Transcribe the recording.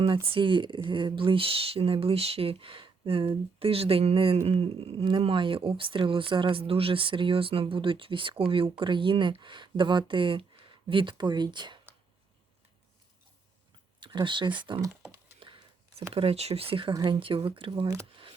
На ці найближчі тиждень немає обстрілу. Зараз дуже серйозно будуть військові України давати відповідь рашистам. Заперечую, всіх агентів викриваю.